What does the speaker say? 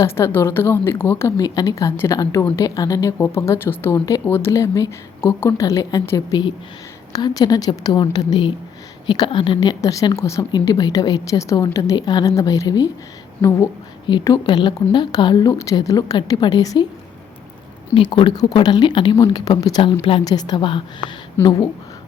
కాస్త దురదగా ఉంది గోకమ్మి అని కాంచన అంటూ ఉంటే అనన్య కోపంగా చూస్తూ ఉంటే వద్దులే అమ్మి గోక్కుంటాలే అని చెప్పి కాంచన చెప్తూ ఉంటుంది. ఇక అనన్య దర్శన్ కోసం ఇంటి బయట వెయిట్ చేస్తూ ఉంటుంది. ఆనంద భైరవి, నువ్వు ఎటు వెళ్లకుండా కాళ్ళు చేతులు కట్టి పడేసి నీ కొడుకు కోడల్ని హనీమూన్కి పంపించాలని ప్లాన్ చేస్తావా? నువ్వు?